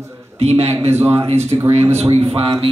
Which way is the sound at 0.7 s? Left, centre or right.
Right.